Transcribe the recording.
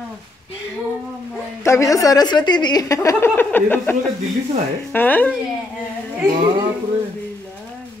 तभी तो सरस्वती दी। ये तो तुम लोग दिल्ली से लाए? हाँ? बाप रे।